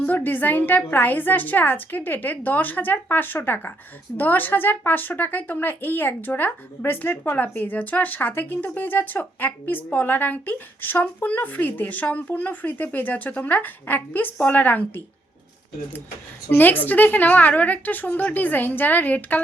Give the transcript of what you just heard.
সুন্দর ডিজাইনটার প্রাইস আসছে আজকের ডেটে 10,500 টাকা। 10,500 টাকায় তোমরা এই এক জোড়া ব্রেসলেট পলা পেয়ে যাচ্ছ। আর সাথে কিন্তু পেয়ে যাচ্ছ এক পিস পলার আংটি সম্পূর্ণ ফ্রিতে, সম্পূর্ণ ফ্রিতে পেয়ে যাচ্ছ তোমরা এক পিস পলার আংটি। নেক্সট দেখে নাও আরও একটা সুন্দর ডিজাইন। যারা রেড কালার।